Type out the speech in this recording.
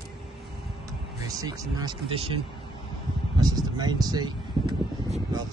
Rear seat's in nice condition, as is the main seat. Well, the